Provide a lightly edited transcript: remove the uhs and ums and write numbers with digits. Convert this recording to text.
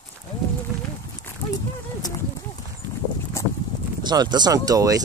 Oh, you can't. That's not a doorway.